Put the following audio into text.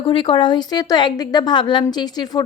ঘুরি করা হয়েছে। তো একদিক দিয়ে ভাবলাম যে স্ট্রিট ফুড।